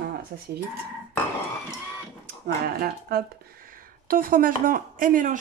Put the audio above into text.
Ça c'est vite. Voilà, hop. Ton fromage blanc est mélangé.